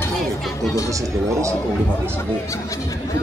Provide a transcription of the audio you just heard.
Acabe con todos esos dolores y problemas de salud.